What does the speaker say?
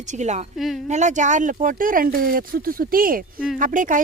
வச்சுக்கலாம். நல்லா ஜாரில் போட்டு ரெண்டு சுற்றி சுற்றி அப்படியே.